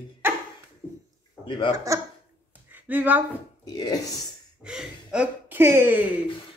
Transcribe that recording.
Liverpool. Liverpool. Yes. Okay.